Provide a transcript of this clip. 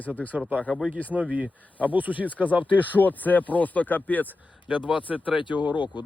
В тих сортах, або якісь нові, або сусід сказав: "Ти що, це просто капець для 23-го року".